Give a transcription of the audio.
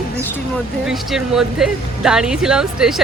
বৃষ্টির মধ্যে দাঁড়িয়েছিলাম স্টেশন।